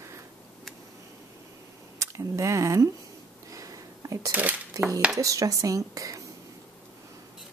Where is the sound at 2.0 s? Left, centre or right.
Right.